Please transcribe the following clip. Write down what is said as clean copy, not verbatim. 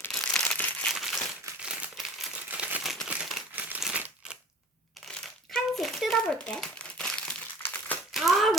간식 뜯어볼게. 아,